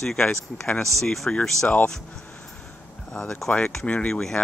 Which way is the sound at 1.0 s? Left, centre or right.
Centre.